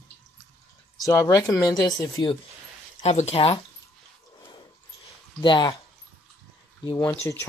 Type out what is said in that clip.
So I recommend this if you have a cat that you want to try.